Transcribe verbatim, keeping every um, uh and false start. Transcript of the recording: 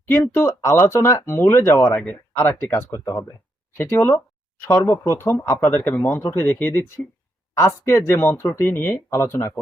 কিন্তু আলোচনা মূলে যাওয়ার আগে আর একটি কাজ করতে হবে, সেটি হলো সর্বপ্রথম আপনাদেরকে আমি মন্ত্রটি দেখিয়ে দিচ্ছি। আজকে যে মন্ত্রটি নিয়ে আলোচনা।